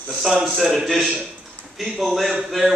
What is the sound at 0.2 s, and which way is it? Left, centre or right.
A man's voice, centre.